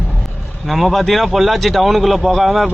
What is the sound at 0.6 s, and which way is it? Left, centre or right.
Speech, centre.